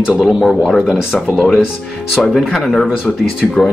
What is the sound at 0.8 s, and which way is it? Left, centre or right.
Speech, centre.